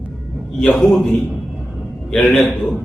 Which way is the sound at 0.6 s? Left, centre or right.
Centre.